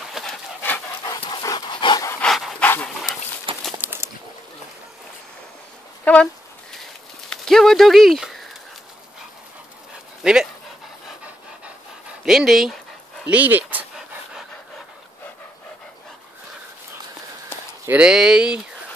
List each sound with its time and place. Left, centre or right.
0.2 s dog: centre
1.0 s pant: left
1.7 s dog: left
2.2 s dog: centre
2.6 s dog: centre
3.5 s a sound: right
3.8 s a sound: right
6.1 s a sound: centre
7.2 s bird: centre
10.2 s speech: centre
12.3 s speech: centre
13.3 s speech: centre
17.9 s speech: centre